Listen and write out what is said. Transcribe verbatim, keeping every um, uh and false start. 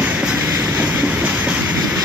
(no speech)